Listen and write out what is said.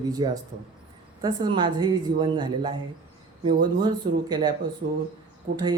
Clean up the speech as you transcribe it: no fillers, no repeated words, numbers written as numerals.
Busy असतो. तसंच माझंही जीवन झालेलं आहे. मी वधूवर सुरू केल्यापासून कुठंही.